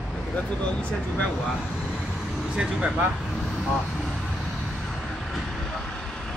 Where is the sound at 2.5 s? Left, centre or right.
Centre.